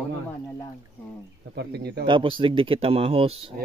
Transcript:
Na lang. Sa parteng ito. Tapos digdi kita mahos.